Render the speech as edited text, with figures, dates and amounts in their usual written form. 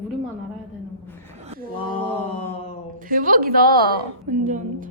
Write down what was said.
우리만 알아야 되는 거야. 와. 대박이다. 완전.